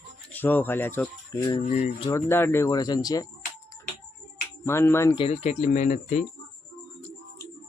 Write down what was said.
જો ખાલી આ જોરદાર ડેકોરેશન છે. માન માન કર્યું, કેટલી મહેનતથી.